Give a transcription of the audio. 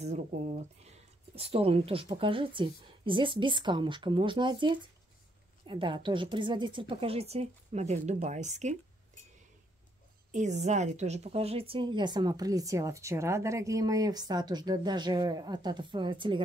Другую вот сторону тоже покажите. Здесь без камушка можно одеть. Да, тоже производитель покажите. Модель дубайский. И сзади тоже покажите. Я сама прилетела вчера, дорогие мои, в статус, даже от Телеграм.